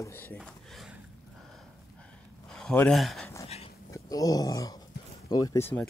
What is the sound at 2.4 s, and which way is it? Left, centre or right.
Speech, centre.